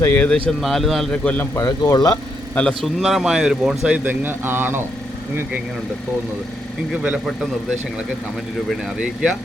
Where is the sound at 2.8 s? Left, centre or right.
Centre.